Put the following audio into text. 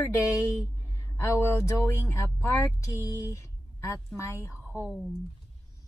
Day, I will doing a party at my home.